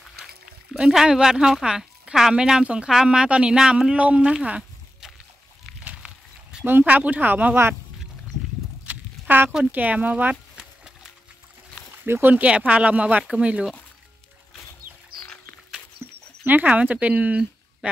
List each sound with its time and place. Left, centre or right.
0.7 s speech: centre
5.9 s a sound: centre
6.8 s speech: centre
8.8 s a sound: right
9.7 s speech: centre
12.1 s speech: right
16.0 s speech: right